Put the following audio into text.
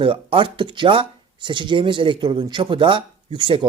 Arttıkça seçeceğimiz elektrodun çapı da yüksek.